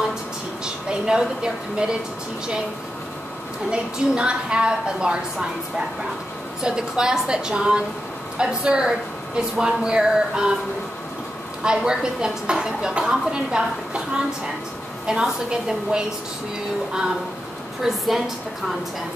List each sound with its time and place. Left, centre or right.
0.8 s speech: centre
3.7 s speech: centre
11.6 s speech: centre
15.0 s speech: centre
17.8 s a woman's voice: centre